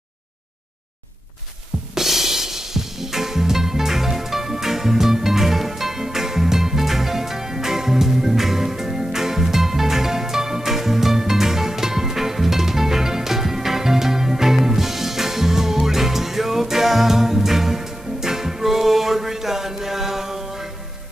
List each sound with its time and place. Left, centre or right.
2.0 s music: centre